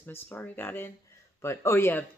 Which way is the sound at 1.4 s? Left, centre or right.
Left.